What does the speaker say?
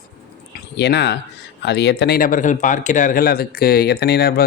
ஏன்னா அது எத்தனை நபர்கள் பார்க்கிறார்கள், அதுக்கு எத்தனை நபர்கள்.